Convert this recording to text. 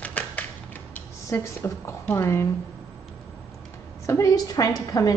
Six of Coin. Somebody is trying to come in.